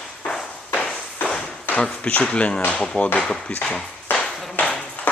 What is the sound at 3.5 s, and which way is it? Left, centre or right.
Speech, left.